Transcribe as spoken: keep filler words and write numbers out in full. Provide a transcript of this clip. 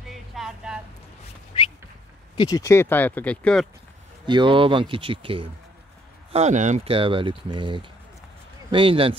Kicsit sétáljatok egy kört. Jó van, kicsikém. Há, nem kell velük még. Mindent.